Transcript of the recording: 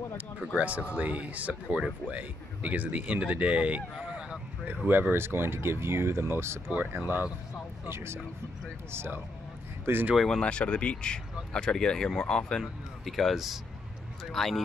progressively supportive way. Because at the end of the day, whoever is going to give you the most support and love is yourself. So please enjoy one last shot of the beach. I'll try to get out here more often because I need